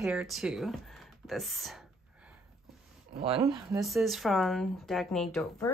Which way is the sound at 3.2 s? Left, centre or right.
Centre.